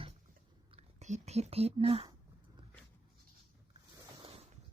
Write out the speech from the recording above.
Test test test เนาะ